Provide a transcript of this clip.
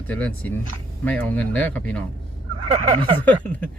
เจริญศิลป์ไม่เอาเงินเด้อครับพี่น้อง